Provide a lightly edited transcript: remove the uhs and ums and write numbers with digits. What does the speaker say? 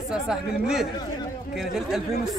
صاحبي المليح كاين ديال 2006.